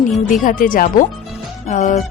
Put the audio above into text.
New দীঘাতে যাব।